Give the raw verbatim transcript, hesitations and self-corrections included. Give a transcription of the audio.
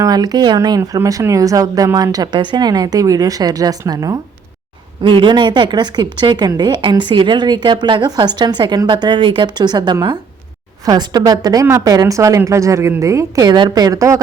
వాళ్ళకి ఏమైనా information use అవుద్దామా అని చెప్పేసి నేనైతే ఈ వీడియో షేర్ చేస్తున్నాను. వీడియోని అయితే ఎక్కడ స్కిప్ చేయకండి. And serial recap లాగా first and second birthday recap చూసేద్దామా? ఫస్ట్ బర్త్డే మా పేరెంట్స్ వాళ్ళ ఇంట్లో జరిగింది. కేదార్ పేరుతో ఒక.